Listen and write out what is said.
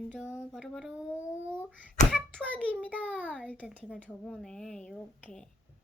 먼저 바로바로 타투하기입니다. 일단 제가 저번에 이렇게.